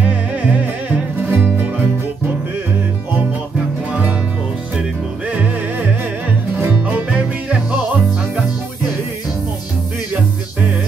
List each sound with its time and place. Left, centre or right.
0.0 s music: centre
5.3 s music: centre